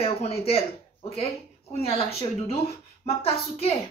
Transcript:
Fè yo konnen tèl, ok? Kounye a la, cheri doudou, m ap ka souke.